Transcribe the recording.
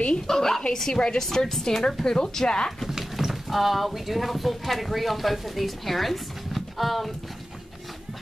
AKC registered standard poodle Jack. We do have a full pedigree on both of these parents.